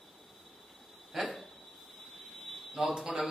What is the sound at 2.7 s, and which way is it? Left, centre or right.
Speech, centre.